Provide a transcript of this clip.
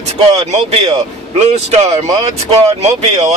Squad Mobile, Blue Star Mod Squad Mobile.